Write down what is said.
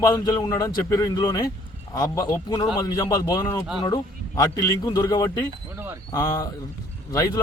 నుంచి ఉన్నాడని చెప్పారు. ఇందులోనే ఒప్పుకున్నాడు, మాది నిజామాబాద్ బోధనను ఒప్పుకున్నాడు. అట్టి లింకును దొరకబట్టి రైతుల.